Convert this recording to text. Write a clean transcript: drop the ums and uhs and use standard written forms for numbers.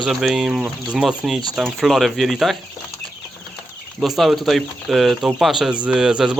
Żeby im wzmocnić tam florę w jelitach. Dostały tutaj tą paszę ze